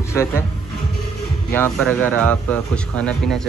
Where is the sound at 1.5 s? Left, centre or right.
Centre.